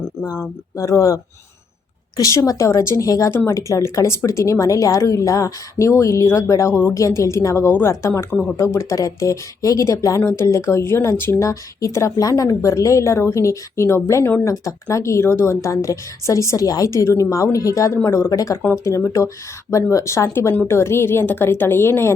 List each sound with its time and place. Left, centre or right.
0.8 s speech: left
18.3 s speech: left